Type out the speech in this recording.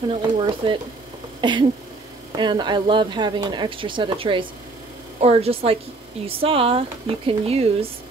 Definitely worth it. And I love having an extra set of trays. Or just like you saw, you can use